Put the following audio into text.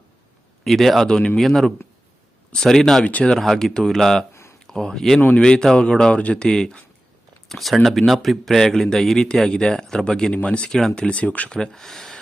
ಇದೆ. ಅದು ನಿಮಗೇನಾದ್ರು ಸರಿನಾ ವಿಚ್ಛೇದನ ಆಗಿತ್ತು, ಇಲ್ಲ ಏನು ನಿವೇದಿತಾ ಗೌಡ ಅವ್ರ ಜೊತೆ ಸಣ್ಣ ಭಿನ್ನಾಭಿಪ್ರಾಯಗಳಿಂದ ಈ ರೀತಿಯಾಗಿದೆ? ಅದರ ಬಗ್ಗೆ ನಿಮ್ಮ ಅನಿಸಿಕೆಗಳನ್ನು ತಿಳಿಸಿ ವೀಕ್ಷಕರೇ.